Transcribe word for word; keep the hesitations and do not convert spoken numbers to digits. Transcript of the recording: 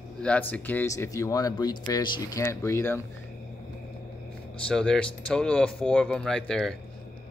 That's the case. If you want to breed fish, you can't breed them. So there's a total of four of them right there.